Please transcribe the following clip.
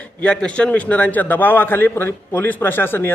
या ख्रिश्चन मिशनरांच्या दबावाखाली पोलीस प्रशासन.